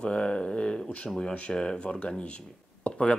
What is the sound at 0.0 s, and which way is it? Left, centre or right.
Speech, left.